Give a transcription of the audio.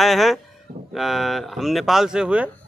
आए हैं, हम नेपाल से हुए।